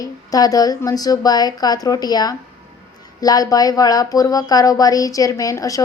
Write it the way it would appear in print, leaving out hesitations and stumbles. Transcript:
ધાધલ, મનસુખભાઈ કાથરોટિયા, લાલભાઈ વાળા, પૂર્વ કારોબારી ચેરમેન અશોક.